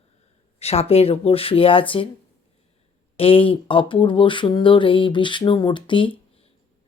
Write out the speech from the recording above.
সাপের ওপর শুয়ে আছেন। এই অপূর্ব সুন্দর এই বিষ্ণু মূর্তি।